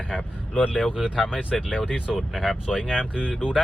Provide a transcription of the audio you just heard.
นะครับ รวดเร็วคือทำให้เสร็จเร็วที่สุดนะครับ สวยงามคือดูได้